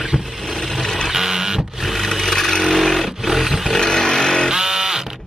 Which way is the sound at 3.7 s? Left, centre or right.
Centre.